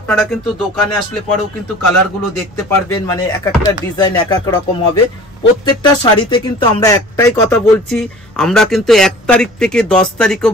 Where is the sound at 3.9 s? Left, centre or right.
Centre.